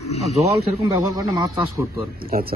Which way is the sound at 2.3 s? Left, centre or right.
Right.